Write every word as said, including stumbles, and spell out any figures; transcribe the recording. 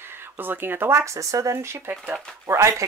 Was looking at the waxes. So then she picked up, or I picked